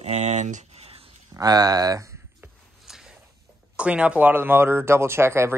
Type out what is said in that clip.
And clean up a lot of the motor, double check every